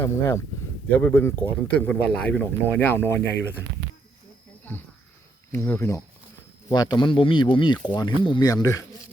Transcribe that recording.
งามงามเดี๋ยวไปเบิ่งก่อเทิงๆเพิ่นว่าหลายพี่น้องนอยาวนอใหญ่ว่าซั่น นี่เด้อพี่น้อง ว่าแต่มันบ่มีก่อนี่มันบ่แม่นเด้อ